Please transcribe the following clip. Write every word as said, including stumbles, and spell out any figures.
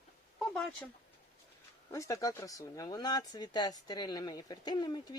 Побачимо. Ось така красуня. Вона цвіте стерильними і фертильними квітами.